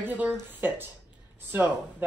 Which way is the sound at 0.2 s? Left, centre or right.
Right.